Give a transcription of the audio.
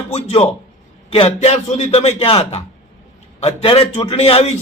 પૂછજો કે અત્યાર સુધી તમે ક્યાં હતા? અત્યારે ચૂંટણી આવી.